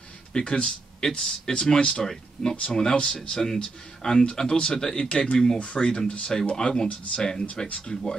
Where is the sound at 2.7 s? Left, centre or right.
Centre.